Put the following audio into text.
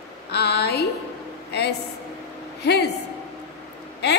I S, his.